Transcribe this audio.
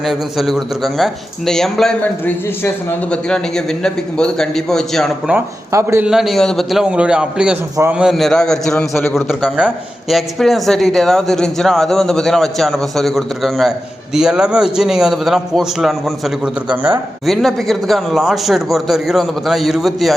பண்ணியிருக்குன்னு சொல்லி கொடுத்துருக்காங்க. இந்த எம்ப்ளாய்மெண்ட் ரிஜிஸ்ட்ரேஷன் வந்து பார்த்தீங்கன்னா நீங்கள் விண்ணப்பிக்கும் போது கண்டிப்பாக வச்சு அனுப்பணும். அப்படி இல்லைன்னா நீங்கள் வந்து பார்த்தீங்கன்னா உங்களுடைய அப்ளிகேஷன் ஃபார்மு நிராகரிச்சிடும்னு சொல்லி கொடுத்துருக்காங்க. எக்ஸ்பீரியன்ஸ் சர்டிஃபிகேட் ஏதாவது இருந்துச்சுன்னா அது வந்து பார்த்தீங்கன்னா வச்சு அனுப்ப சொல்லி கொடுத்துருக்காங்க. இது எல்லாமே வச்சு நீங்கள் வந்து பார்த்தீங்கன்னா போஸ்ட்டில் அனுப்பணும்னு சொல்லி கொடுத்துருக்காங்க. விண்ணப்பிக்கிறதுக்கான லாஸ்ட் டேட் பொறுத்த வரைக்கும் வந்து பார்த்தீங்கன்னா இருபத்தி